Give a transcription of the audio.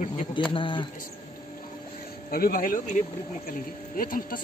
मत देना. अभी भाई लोग लेफ्ट ग्रिप निकालेंगे. ये थम.